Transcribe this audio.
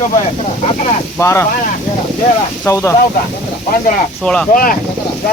11, 12, 12, 13, 14, 14, 15, 16. 16.